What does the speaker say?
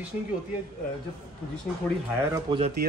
Positioning की होती है, जब पोजीशनिंग थोड़ी हायर अप हो जाती है।